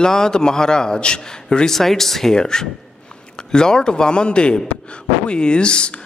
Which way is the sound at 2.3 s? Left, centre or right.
Centre.